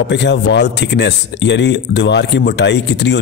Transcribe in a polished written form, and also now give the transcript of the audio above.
Topic है wall thickness, यानी दीवार की मोटाई कितनी।